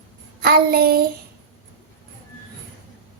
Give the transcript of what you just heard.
Ale.